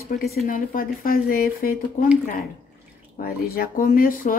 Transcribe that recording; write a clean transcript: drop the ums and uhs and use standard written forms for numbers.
Porque senão ele pode fazer efeito contrário. Ó, ele já começou.